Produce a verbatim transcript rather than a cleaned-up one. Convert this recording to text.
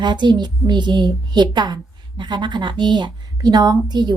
ที่มีมีเหตุการณ์นะคะณขณะนี้พี่น้องที่อยู่